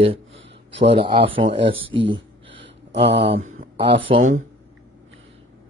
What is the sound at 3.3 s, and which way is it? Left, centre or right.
Speech, right.